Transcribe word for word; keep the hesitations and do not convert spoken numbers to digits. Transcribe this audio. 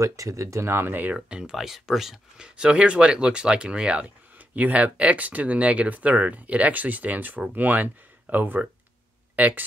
To the denominator and vice versa. So here's what it looks like in reality. You have x to the negative third. It actually stands for one over x.